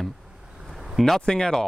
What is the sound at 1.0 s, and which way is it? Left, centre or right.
Speech, centre.